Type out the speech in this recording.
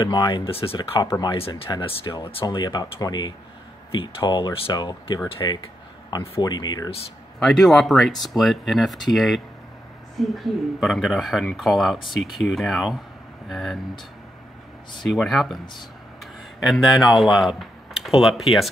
In mind, this isn't a compromise antenna still. It's only about 20 feet tall or so, give or take, on 40 meters. I do operate split in FT8, CQ. But I'm gonna go ahead and call out CQ now and see what happens. And then I'll pull up PS.